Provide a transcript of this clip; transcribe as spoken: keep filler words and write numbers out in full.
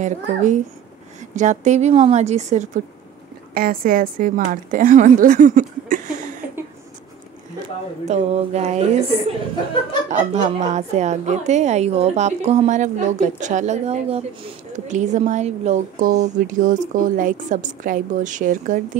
मेरे को भी जाते भी मामा जी सिर पर ऐसे ऐसे मारते हैं मतलब। तो गाइस अब हम वहाँ से आ गए थे। I hope आपको हमारा व्लॉग अच्छा लगा होगा। तो प्लीज़ हमारे व्लॉग को, वीडियोस को लाइक, सब्सक्राइब और शेयर कर दीजिए।